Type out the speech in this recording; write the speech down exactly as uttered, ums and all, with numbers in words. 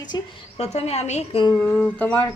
প্রথমে আমি তোমার।